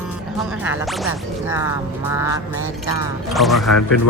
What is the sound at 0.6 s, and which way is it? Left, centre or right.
Speech, centre.